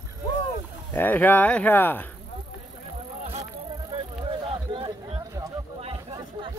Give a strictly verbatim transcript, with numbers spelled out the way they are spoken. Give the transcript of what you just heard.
É já, é já.